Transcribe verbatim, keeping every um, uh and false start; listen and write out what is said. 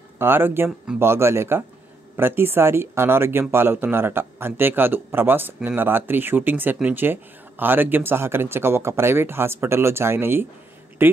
ఆరోగ్యం బాగాలేక ప్రతిసారి అనారోగ్యం పాలవుతున్నారట. అంతేకాదు, ప్రభాస్ నిన్న రాత్రి షూటింగ్ సెట్ నుంచే ఆరోగ్యం సహకరించక ఒక ప్రైవేట్ హాస్పిటల్లో జాయిన్ అయ్యి.